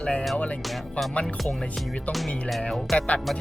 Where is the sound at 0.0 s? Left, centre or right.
Left.